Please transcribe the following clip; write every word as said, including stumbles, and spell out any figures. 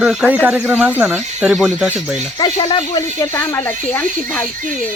काही कार्यक्रम असला ना तरी बोलित असेल बाईला. कशाला बोलित येत आम्हाला, ती आमची भावकी आहे.